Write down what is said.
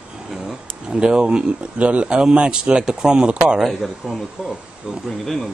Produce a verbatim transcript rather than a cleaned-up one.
You know? And they'll, they'll, they'll match like the chrome of the car, right? Yeah, you got the chrome of the car. They'll bring it in.